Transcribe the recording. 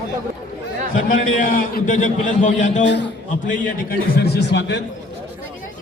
सन्माननीय उद्योजक विलासभाऊ यादव, आपलंही या ठिकाणी सहर्ष स्वागत.